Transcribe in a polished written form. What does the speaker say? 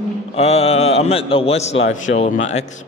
I'm at the Westlife show with my ex.